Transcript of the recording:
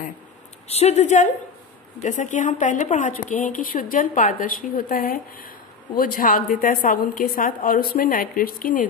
है। शुद्ध जल, जैसा कि हम पहले पढ़ा चुके हैं कि शुद्ध जल पारदर्शी होता है, वो झाग देता है साबुन के साथ और उसमें नाइट्रेट्स की।